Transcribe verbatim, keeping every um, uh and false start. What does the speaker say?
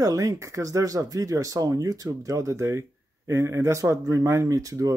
A link, because there's a video I saw on YouTube the other day, and, and that's what reminded me to do.